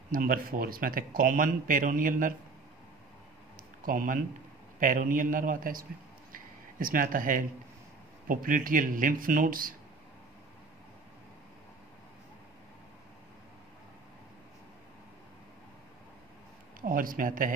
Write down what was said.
Number 4, इसमें आता है common peroneal nerve, common peroneal nerve आता है इसमें। इसमें आता है popliteal lymph nodes, और इसमें आता है।